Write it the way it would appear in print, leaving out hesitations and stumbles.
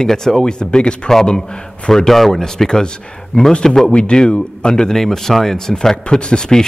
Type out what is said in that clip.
That's always the biggest problem for a Darwinist, because most of what we do under the name of science, in fact, puts the species